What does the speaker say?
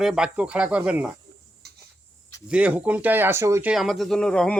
বাক্য খাড়া করবেন না। যে হুকুমটাই আসে ওইটাই আমাদের জন্য রহমত।